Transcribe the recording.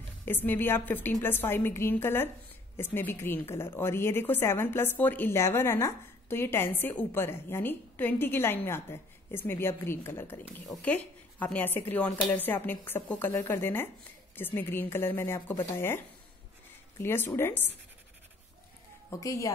इसमें भी आप 15 प्लस 5 में ग्रीन कलर, इसमें भी ग्रीन कलर। और ये देखो 7 प्लस 4 11 है ना, तो ये 10 से ऊपर है, यानी 20 की लाइन में आता है, इसमें भी आप ग्रीन कलर करेंगे। ओके, आपने ऐसे क्रियॉन कलर से आपने सबको कलर कर देना है जिसमें ग्रीन कलर मैंने आपको बताया है। Clear students? Okay, ये।